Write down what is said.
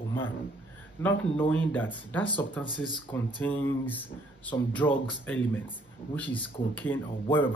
Oman, not knowing that that substances contains some drugs elements, which is cocaine or whatever.